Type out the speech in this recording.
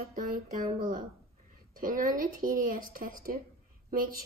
Check the link down below. Turn on the TDS tester. Make sure